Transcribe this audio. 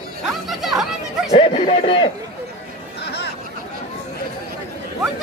هي ٿي موٽر.